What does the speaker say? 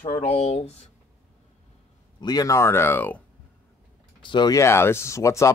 Turtles Leonardo. So yeah, this is what's up.